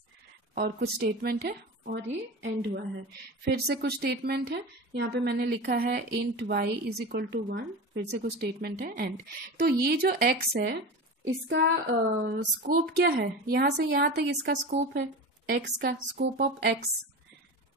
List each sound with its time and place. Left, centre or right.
0.6 s a woman's voice: right